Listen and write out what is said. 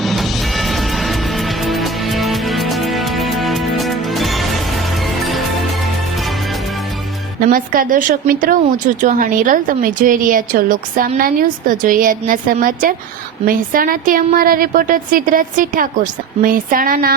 નમસ્કાર દર્શક મિત્રો, હું છું ચૌહાણ હિરલ. તમે જોઈ રહ્યા છો લોકસામના ન્યૂઝ. તો જોઈએ આજના સમાચાર મહેસાણાથી અમારા રિપોર્ટર સિદ્ધરાજસિંહ ઠાકોર. મહેસાણાના.